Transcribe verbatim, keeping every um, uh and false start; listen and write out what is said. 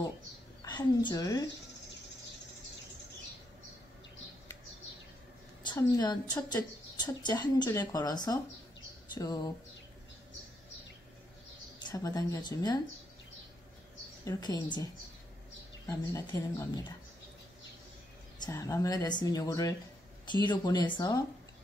한 줄 첫면 첫째 첫째 한 줄에 걸어서 쭉 잡아당겨주면 이렇게 이제 마무리가 되는 겁니다. 자, 마무리가 됐으면 요거를 뒤로 보내서.